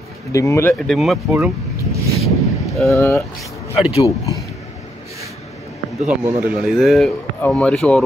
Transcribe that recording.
Dim എപ്പോഴും അടിച്ചു പോകും. എന്ത് സംഭവം എന്നറിയില്ല. ഇത് അവന്മാർ.